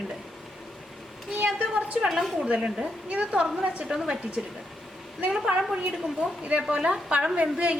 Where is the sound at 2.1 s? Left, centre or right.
Centre.